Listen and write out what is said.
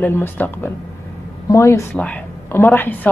للمستقبل، ما يصلح وما راح.